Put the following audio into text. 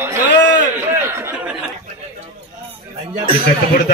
ఈ కత్తిపూడి.